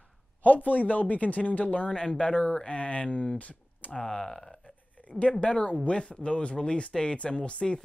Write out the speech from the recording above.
Hopefully they'll be continuing to learn and better and get better with those release dates, and we'll see